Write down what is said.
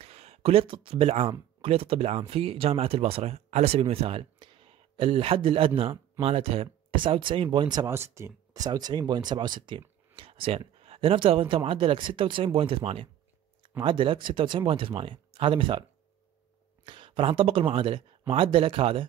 كلية الطب العام، كلية الطب العام في جامعة البصرة على سبيل المثال، الحد الأدنى مالتها 99.67، 99.67. زين، لنفترض أنت معدلك 96.8، معدلك 96.8، هذا مثال. فراح نطبق المعادلة، معدلك هذا.